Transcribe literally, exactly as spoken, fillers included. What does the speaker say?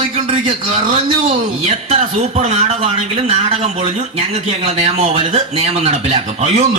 നോക്കിക്കൊണ്ടിരിക്കുക, കറഞ്ഞു പോകും. എത്ര സൂപ്പർ നാടകമാണെങ്കിലും നാടകം പൊളിഞ്ഞു. ഞങ്ങൾക്ക് ഞങ്ങളെ നിയമോ വലുത്, നിയമം നടപ്പിലാക്കും. അയ്യോ.